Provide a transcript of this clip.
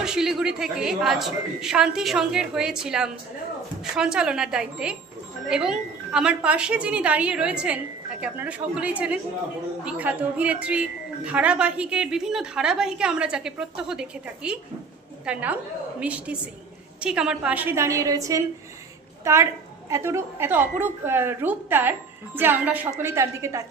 শিলিগুড়ি থেকে আজ শান্তি সংঘের হয়েছিলাম সঞ্চালনার দায়িত্বে এবং আমার পাশে যিনি দাঁড়িয়ে রয়েছেন তাকে আপনারা সকলেই চেনেন, বিখ্যাত অভিনেত্রী, ধারাবাহিকের বিভিন্ন ধারাবাহিকে আমরা যাকে প্রত্যহ দেখে থাকি, তার নাম মিষ্টি সিং। ঠিক আমার পাশে দাঁড়িয়ে রয়েছেন। তার এত অপরূপ রূপ তার যে আমরা সকলেই তার দিকে তাকিয়ে।